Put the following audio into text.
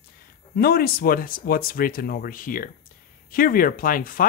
Notice what's written over here. Here we are applying